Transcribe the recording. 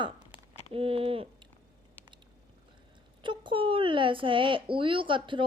초콜릿에 우유가 들어.